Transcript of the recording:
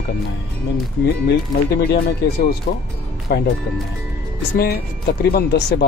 करना है, मल्टीमीडिया में कैसे उसको फाइंड आउट करना है। इसमें तकरीबन 10 से 12।